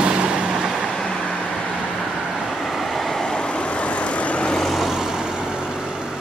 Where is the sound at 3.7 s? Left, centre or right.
Left.